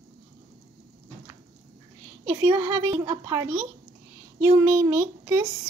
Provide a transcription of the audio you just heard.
If you are having a party, you may make this.